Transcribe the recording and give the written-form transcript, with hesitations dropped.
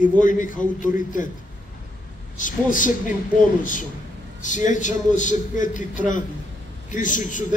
I vojnih autoriteta. S posebnim ponosom sjećamo se 5. travnja.